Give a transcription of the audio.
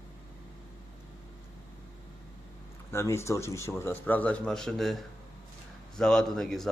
Na miejscu oczywiście można sprawdzać maszyny. Załadunek jest.